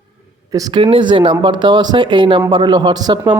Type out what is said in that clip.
স্ক্রিনে যে নাম্বার দেওয়া আছে এই নাম্বার হলো হোয়াটসঅ্যাপ নাম্বার।